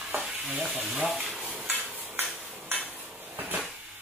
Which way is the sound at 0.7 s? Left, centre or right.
Centre.